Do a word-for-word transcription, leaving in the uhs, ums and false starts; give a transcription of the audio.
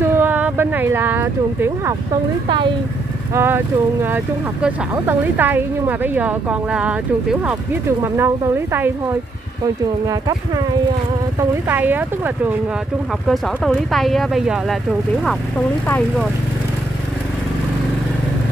Xưa bên này là trường tiểu học Tân Lý Tây, uh, trường uh, trung học cơ sở Tân Lý Tây, nhưng mà bây giờ còn là trường tiểu học với trường mầm non Tân Lý Tây thôi. Còn trường uh, cấp hai uh, Tân Lý Tây á, tức là trường uh, trung học cơ sở Tân Lý Tây á, bây giờ là trường tiểu học Tân Lý Tây rồi.